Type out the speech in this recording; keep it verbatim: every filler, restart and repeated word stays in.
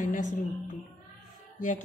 Minus root two. या।